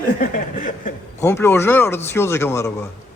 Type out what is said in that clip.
Komple orijinal aradaki olacak ama araba.